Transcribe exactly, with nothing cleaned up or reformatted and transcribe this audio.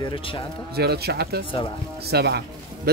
ዜሮ ትሽዓተ ዜሮ ትሽዓተ ሰብዓ። ሰብዓ።